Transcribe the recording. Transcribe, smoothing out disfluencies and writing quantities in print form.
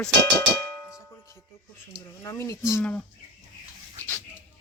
আশা করি খেতেও খুব সুন্দর হবে। নামিয়ে নিচ্ছি। নামা।